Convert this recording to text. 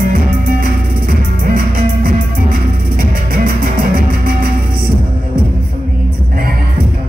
So they're waiting for me to.